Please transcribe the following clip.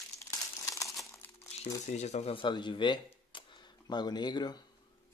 Acho que vocês já estão cansados de ver. Mago Negro.